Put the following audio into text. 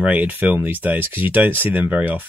Rated film these days, because you don't see them very often.